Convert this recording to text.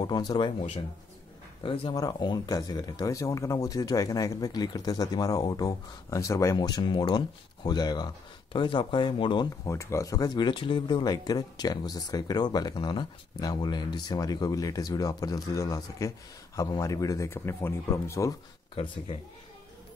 Auto answer by motion. तो इसे हमारा ऑन कैसे करें, तो इसे ऑन करना बहुत ही जो आइकन पे क्लिक करते हैं साथ ही हमारा auto answer by motion mode on हो जाएगा। तो गाइस आपका ये मोड ऑन हो चुका है। So guys video अच्छी लगी वीडियो को लाइक करें, चैनल को सब्सक्राइब करें और बेल आइकन दबाना ना भूलें, जिससे हमारी कोई भी लेटेस्ट वीडियो आप पर जल्द से जल्द आ सके, आप हमारी वीडियो देख के अपने फ़ोन की प्रॉब्लम सोल्व कर सकें।